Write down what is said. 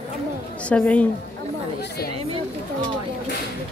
70.